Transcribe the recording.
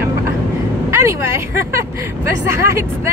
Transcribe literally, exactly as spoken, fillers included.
Anyway, besides that.